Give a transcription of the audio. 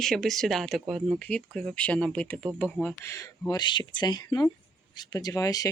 Ще би сюди таку одну квітку і взагалі набити би горщик цей. Ну, сподіваюся,